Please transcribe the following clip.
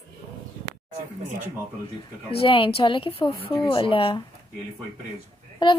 Sempre me senti mal pelo jeito que acabou. Gente, olha que fofura. E ele foi preso. Olha.